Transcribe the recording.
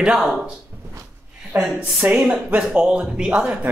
Doubt. And same with all the other.